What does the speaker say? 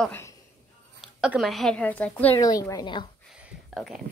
Oh. Okay, my head hurts, like literally right now. Okay.